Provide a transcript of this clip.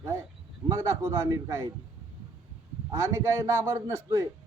काय मग दाखवतो आम्ही काय आहे ते. आम्ही काय नामर्द नसतोय.